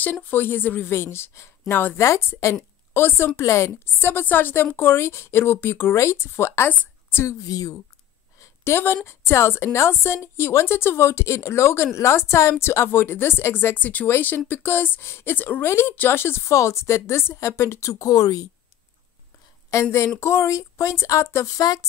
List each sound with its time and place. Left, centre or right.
0.0 s a woman's voice: left
1.7 s speech: left
2.0 s a woman's voice: left
2.9 s a woman's voice: left
6.7 s a sound: left
7.2 s speech: left
8.4 s a woman's voice: left
15.6 s a woman's voice: left
17.9 s speech: left
19.7 s a woman's voice: left
21.5 s speech: left